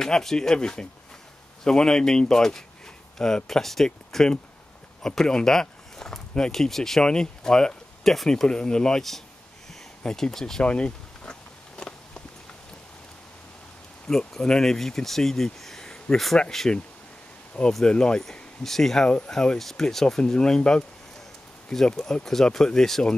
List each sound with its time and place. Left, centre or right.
0.0 s speech: centre
10.6 s a sound: left
14.0 s speech: centre
17.8 s speech: centre